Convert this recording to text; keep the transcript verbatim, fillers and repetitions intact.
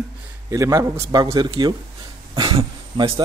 Ele é mais bagunceiro que eu. Mas tá.